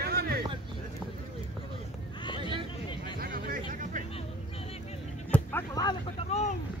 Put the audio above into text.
Paco, dale, pues, cabrón.